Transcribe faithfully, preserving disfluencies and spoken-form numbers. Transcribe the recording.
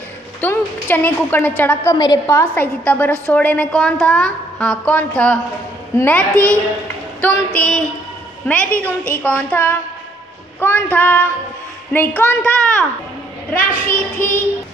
तुम चने कुकर में चढ़ाकर मेरे पास आई थी, तब रसोड़े में कौन था? हाँ कौन था? मैं थी, तुम थी, मैं थी, तुम थी, कौन था? कौन था? नहीं कौन था? राशि थी।